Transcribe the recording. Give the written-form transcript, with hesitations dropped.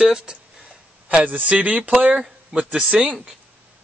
Shift has a CD player with the sync.